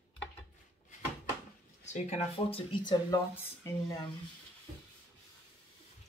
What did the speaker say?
So you can afford to eat a lot in.